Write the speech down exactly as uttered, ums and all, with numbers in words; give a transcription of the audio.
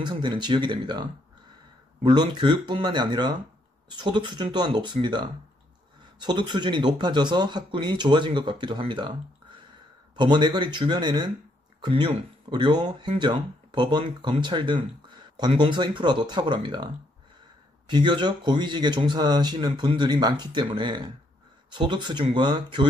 형성되는 지역이 됩니다. 물론 교육뿐만이 아니라 소득 수준 또한 높습니다. 소득 수준이 높아져서 학군이 좋아진 것 같기도 합니다. 범어네거리 주변에는 금융, 의료, 행정, 법원, 검찰 등 관공서 인프라도 탁월합니다. 비교적 고위직에 종사하시는 분들이 많기 때문에 소득 수준과 교육